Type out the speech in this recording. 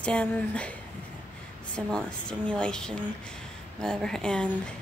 Stimulation, whatever, and